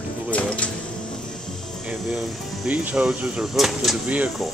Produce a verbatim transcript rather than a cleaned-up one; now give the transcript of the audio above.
To the lift, and then these hoses are hooked to the vehicle.